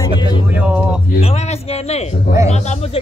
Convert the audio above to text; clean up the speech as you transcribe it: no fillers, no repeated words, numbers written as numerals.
Yo. Lah wis ngene. Matamu.